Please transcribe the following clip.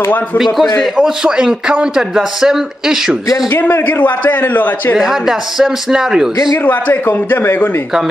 Because they also encountered the same issues. Pien gin bene girwatte en i lok acel. They had the same scenarios. Gin girwatte i kom jami ego-ni. Come.